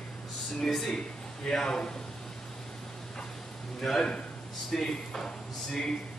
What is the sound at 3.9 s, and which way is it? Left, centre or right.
Speech, left.